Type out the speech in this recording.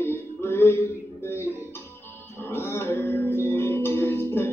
Crazy baby, iron in his.